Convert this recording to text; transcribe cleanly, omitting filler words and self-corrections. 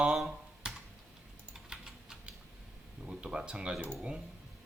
이것도 마찬가지로.